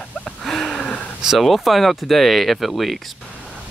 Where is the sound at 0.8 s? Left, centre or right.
Left.